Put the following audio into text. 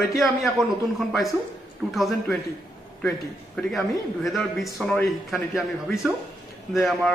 এতিয়া আমি আকৌ নতুনখন পাইছোঁ 2020। গতিকে আমি 2020 চনৰ এই শিক্ষানীতি আমি ভাবিছোঁ যে আমাৰ।